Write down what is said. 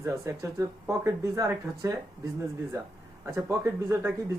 আছে, একটা হচ্ছে পকেট ভিসা আর একটা হচ্ছে বিজনেস ভিসা। আচ্ছা, পকেট ভিসাটা কি?